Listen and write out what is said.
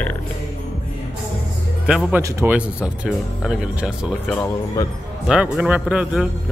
They have a bunch of toys and stuff too. I didn't get a chance to look at all of them, but all right, we're gonna wrap it up, dude.